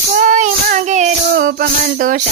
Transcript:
કોઈ માગે રૂપ, મન તો.